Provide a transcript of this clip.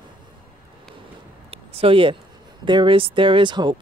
So yeah, there is hope.